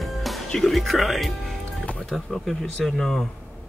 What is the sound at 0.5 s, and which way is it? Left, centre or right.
Speech, centre.